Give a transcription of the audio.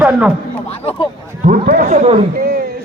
দুর্ধর্ষ বোলিং।